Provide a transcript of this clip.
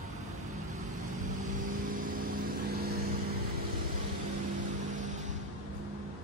(no speech)